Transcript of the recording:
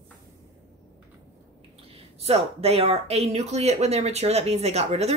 So they are anucleate when they're mature. That means they got rid of their